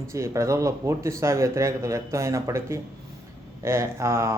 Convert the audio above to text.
ప్రజల్లో పూర్తి స్థాయి వ్యతిరేకత వ్యక్తమైనప్పటికీ.